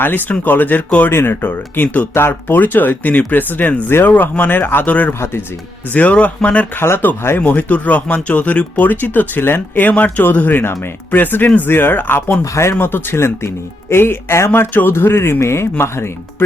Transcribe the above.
Milestone কলেজের coordinator, কিন্তু তার পরিচয় তিনি প্রেসিডেন্ট জিয়াউর রহমানের আদরের ভাতিজি। জিয়াউর রহমানের খালাতো ভাই মহিতুর রহমান চৌধুরী পরিচিত ছিলেন এম.আর. চৌধুরী নামে। প্রেসিডেন্ট জিয়ার আপন ভাইয়ের মতো ছিলেন তিনি। এই এম.আর. চৌধুরীর মেয়ে মাহরিন।